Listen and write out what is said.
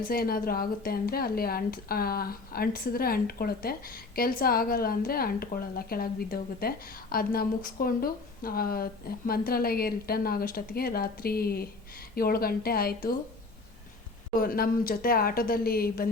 ಕೆಲಸ ಏನಾದರೂ ಆಗುತ್ತೆ ಅಂದರೆ ಅಲ್ಲಿ ಅಂಟಿಸಿದ್ರೆ ಅಂಟ್ಕೊಳ್ಳುತ್ತೆ, ಕೆಲಸ ಆಗಲ್ಲ ಅಂದರೆ ಅಂಟ್ಕೊಳ್ಳಲ್ಲ, ಕೆಳಗೆ ಬಿದ್ದೋಗುತ್ತೆ. ಅದನ್ನ ಮುಗಿಸ್ಕೊಂಡು ಮಂತ್ರಾಲಯಕ್ಕೆ ರಿಟರ್ನ್ ಆಗೋಷ್ಟೊತ್ತಿಗೆ ರಾತ್ರಿ 7 ಗಂಟೆ ಆಯಿತು. ನಮ್ಮ ಜೊತೆ ಆಟೋದಲ್ಲಿ.